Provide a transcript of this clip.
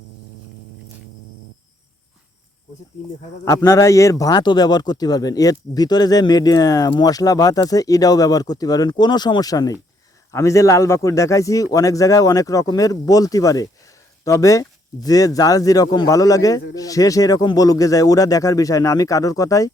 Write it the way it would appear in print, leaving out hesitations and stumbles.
আপনারা এর ভাতও ব্যবহার করতে পারবেন, এর ভিতরে যে মশলা ভাত আছে এটাও ব্যবহার করতে পারবেন, কোনো সমস্যা নেই। আমি যে লাল বাকুড় দেখাইছি অনেক জায়গায় অনেক রকমের বলতে পারে, তবে যে যার যেরকম ভালো লাগে সে সেই রকম বলুক যায়, ওরা দেখার বিষয় না। আমি কারোর কথাই।